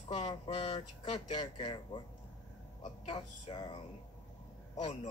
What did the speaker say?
What that sound? Oh no.